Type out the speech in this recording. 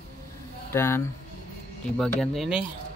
Dan di bagian ini.